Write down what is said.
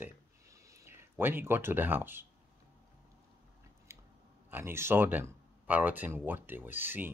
When he got to the house and he saw them parroting what they were seeing.